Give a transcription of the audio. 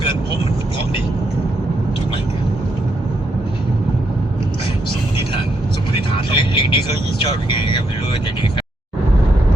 กินเพราะมันเพราะดี ถูกไหม สมมติฐาน สมมติฐาน เรื่องนี้เขาชอบยังไงก็ไม่รู้แต่นี่